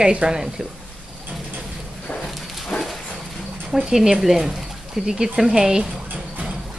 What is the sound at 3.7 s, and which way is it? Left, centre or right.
A woman's voice, centre.